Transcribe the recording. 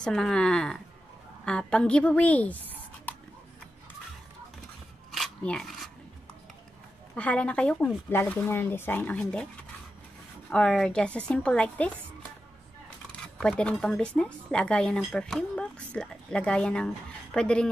Sa mga pang-giveaways. Yan. Bahala na kayo kung lalagyan niyo ng design o hindi. Or just a simple like this. Pwede rin pang business. Lagayan ng perfume box. Lagayan ng, pwede rin.